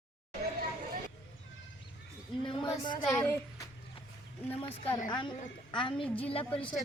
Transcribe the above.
नमस्कार, नमस्कार. आम्ही जिल्हा परिषद.